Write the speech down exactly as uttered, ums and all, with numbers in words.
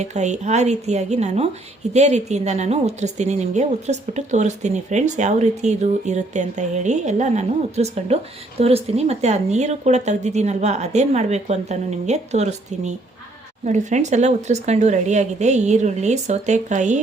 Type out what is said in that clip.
ಕಾಯಿ ಆ ರೀತಿಯಾಗಿ ನಾನು ಇದೇ ರೀತಿಯಿಂದ ನಾನು ಉತ್ತರಿಸ್ತೀನಿ. ನಿಮಗೆ ಉತ್ತರಿಸ್ಬಿಟ್ಟು ತೋರಿಸ್ತೀನಿ ಫ್ರೆಂಡ್ಸ್, ಯಾವ ರೀತಿ ಇದು ಇರುತ್ತೆ ಅಂತ ಹೇಳಿ ಎಲ್ಲ ನಾನು ಉತ್ತರಿಸ್ಕೊಂಡು ತೋರಿಸ್ತೀನಿ. ಮತ್ತು ಆ ನೀರು ಕೂಡ ತೆಗ್ದಿದ್ದೀನಲ್ವ, ಅದೇನು ಮಾಡಬೇಕು ಅಂತಲೂ ನಿಮಗೆ ತೋರಿಸ್ತೀನಿ. ನೋಡಿ ಫ್ರೆಂಡ್ಸ್, ಎಲ್ಲ ಉತ್ತರಿಸ್ಕೊಂಡು ರೆಡಿಯಾಗಿದೆ. ಈರುಳ್ಳಿ, ಸೌತೆಕಾಯಿ.